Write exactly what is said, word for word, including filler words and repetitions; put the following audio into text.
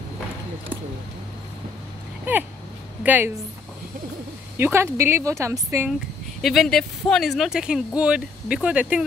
Kile kitu unataka. Hey, guys, you can't believe what I'm seeing. Even the phone is not taking good because the thing.